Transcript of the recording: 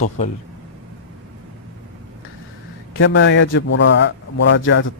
الطفل. كما يجب مراجعة.